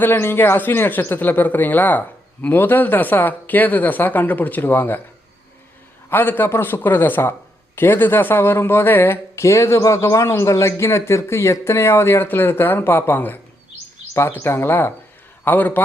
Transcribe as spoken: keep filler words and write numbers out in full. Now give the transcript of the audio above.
அதில் நீங்கள் அஸ்வினி நட்சத்திரத்தில் பிறக்கிறீங்களா, முதல் தசா கேது தசா கண்டுபிடிச்சிடுவாங்க. அதுக்கப்புறம் சுக்கிர தசா. கேது தசா வரும்போதே கேது பகவான் உங்கள் லக்கினத்திற்கு எத்தனையாவது இடத்துல இருக்கிறாருன்னு பார்ப்பாங்க. பார்த்துட்டாங்களா? அவர்.